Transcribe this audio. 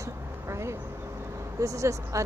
Right? This is just